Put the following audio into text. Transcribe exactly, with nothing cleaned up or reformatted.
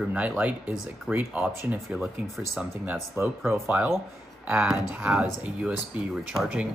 Nightlight is a great option if you're looking for something that's low profile and has a U S B recharging.